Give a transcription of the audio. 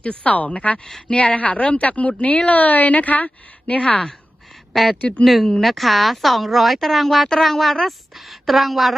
8.2 นะคะ เนี่ยนะคะเริ่มจากหมุดนี้เลยนะคะนี่ค่ะ 8.1 นะคะ 200 ตารางวา ตารางวาละ